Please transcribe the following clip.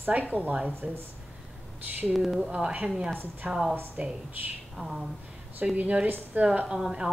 Cyclizes to hemiacetal stage. So you notice the